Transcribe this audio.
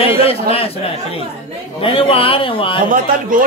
सुनाए सुनाए प्लीज। नहीं, वो आ रहे हैं, वो आ रहे हैं। हमतन।